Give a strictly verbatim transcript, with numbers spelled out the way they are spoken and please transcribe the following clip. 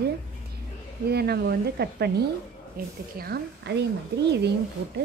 இதை நம்ம வந்து கட் பண்ணி எடுத்துக்கலாம். அதே மாதிரி இதையும் போட்டு.